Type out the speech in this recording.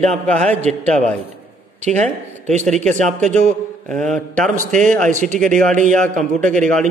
आपका है जेटाबाइट। ठीक है, तो इस तरीके से आपके जो टर्म्स थे आईसीटी के रिगार्डिंग या कंप्यूटर के रिगार्डिंग।